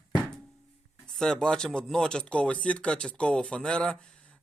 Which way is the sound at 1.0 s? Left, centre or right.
Centre.